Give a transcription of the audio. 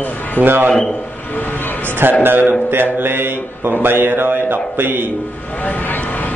ងន ស្ថិតនៅក្នុងផ្ទះលេខ812។